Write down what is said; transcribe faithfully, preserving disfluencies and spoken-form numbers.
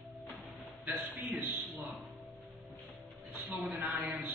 That speed is slow. It's slower than I am.